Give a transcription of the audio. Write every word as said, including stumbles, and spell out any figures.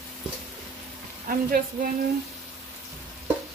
I'm just going to